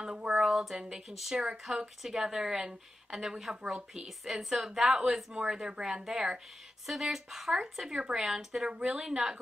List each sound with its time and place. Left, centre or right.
0.0 s a sound: right
1.1 s speech: centre
1.4 s speech: centre
6.9 s speech: centre; by 9.4 s right